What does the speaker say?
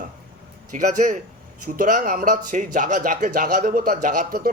ঠিক আছে? সুতরাং আমরা সেই জায়গা, যাকে জায়গা দেবো তার জায়গাটা তো।